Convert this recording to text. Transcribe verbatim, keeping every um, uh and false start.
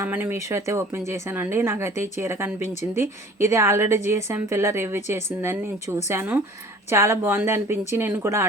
మీషో అయితే ఓపెన్ చేశానండి. నాకైతే ఈ చీర కనిపించింది. ఇది ఆల్రెడీ జిఎస్ఎం పిల్ల రివ్యూ చేసిందని నేను చూశాను. చాలా బాగుంది అనిపించి నేను కూడా.